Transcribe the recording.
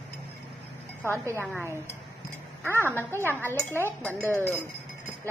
ช้อนเป็นยังไง มันก็ยังอันเล็กๆเหมือนเดิม